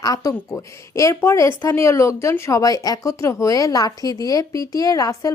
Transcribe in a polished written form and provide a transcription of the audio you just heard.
আতঙ্ক। এরপর স্থানীয় লোকজন সবাই একত্র হয়ে লাঠি দিয়ে পিটিয়ে রাসেল।